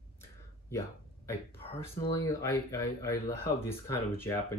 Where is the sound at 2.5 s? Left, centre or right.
Centre.